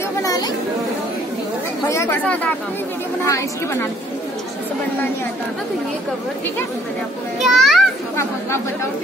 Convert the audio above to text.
बना ले भैया के साथ, आपकी वीडियो बना। हाँ, इसकी बना ले। इसे बनना नहीं आता। तो ये कवर ठीक है। क्या आप बताओ।